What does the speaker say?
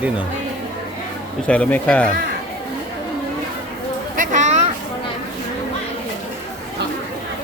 นี่เนาะ ผู้ชายแล้วแม่ค้า แม่ค้า